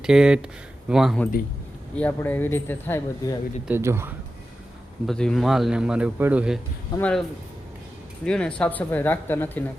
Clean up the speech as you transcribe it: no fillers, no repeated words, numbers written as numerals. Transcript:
ઠેઠ વાં સુધી. એ આપણે એવી રીતે થાય બધું. આવી રીતે જો બધું માલ ને અમારે પડ્યું છે. અમારે રહ્યું ને સાફ સફાઈ રાખતા નથી ને.